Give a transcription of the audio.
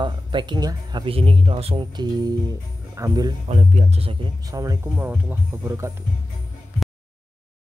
Packing ya. Habis ini langsung diambil oleh pihak jasa kirim. Assalamualaikum warahmatullahi wabarakatuh.